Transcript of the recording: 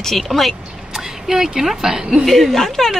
Cheek. I'm like, You're like, you're not fun. I'm trying to.